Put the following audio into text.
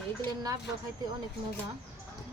এগুলো নাকবা খাইতে অনেক মজা।